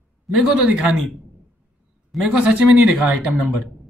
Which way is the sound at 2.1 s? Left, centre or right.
Centre.